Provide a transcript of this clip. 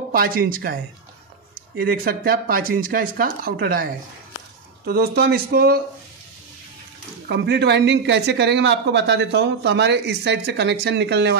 5 inch का है। ये देख सकते हैं आप, 5 इंच का इसका आउटर डाया है। तो दोस्तों हम इसको कंप्लीट वाइंडिंग कैसे करेंगे मैं आपको बता देता हूँ। तो हमारे इस साइड से कनेक्शन निकलने वाला।